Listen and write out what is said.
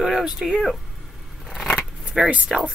Kudos to you. It's very stealthy.